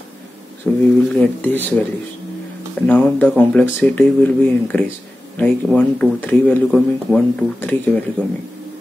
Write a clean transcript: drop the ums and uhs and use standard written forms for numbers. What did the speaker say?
So we will get these values. Now the complexity will be increased, like 1 2 3 value coming, 1 2 3 value coming.